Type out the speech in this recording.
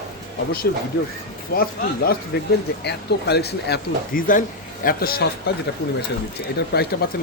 অবশ্যই video first to last দেখবেন যে এত কালেকশন, এত ডিজাইন, এত সস্তা যেটা পূর্ণিমা শাড়ি দিচ্ছে। এটার প্রাইসটা পাচ্ছেন।